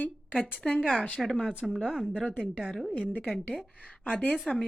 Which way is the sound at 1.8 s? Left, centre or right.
Centre.